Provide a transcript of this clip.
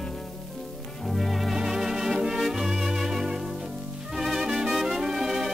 (no speech)